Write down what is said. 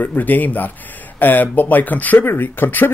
Redeem that. But my contributory